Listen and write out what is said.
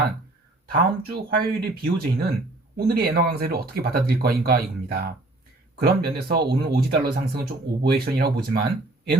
다음 주 화요일의 BOJ는 오늘의 엔화 강세를 어떻게 받아들일 것인가 이겁니다. 그런 면에서 오늘 오지달러 상승은 좀 오버액션이라고 보지만.